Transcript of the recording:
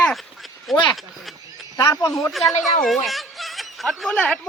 ઓએ, ચાર પાંચ મોટિયા લઈ આવો ઓએ. હટ બોલે, હટ.